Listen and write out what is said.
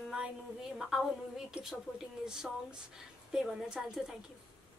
My movie, our movie, keep supporting his songs. त्यही भन्न चाहन्छु। Thank you.